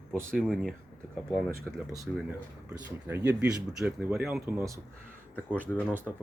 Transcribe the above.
Посилені. Така планочка для посилення присутня. Є більш бюджетний варіант у нас, от, також 90.